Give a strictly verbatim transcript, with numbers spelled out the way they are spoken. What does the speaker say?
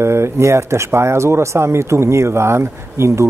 nyertes pályázóra számítunk, nyilván indul.